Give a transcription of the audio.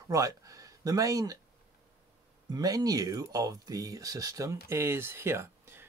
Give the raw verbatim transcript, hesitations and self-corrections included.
Right, the main menu of the system is here.